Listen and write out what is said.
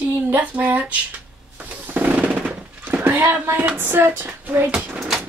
Team Deathmatch. I have my headset right.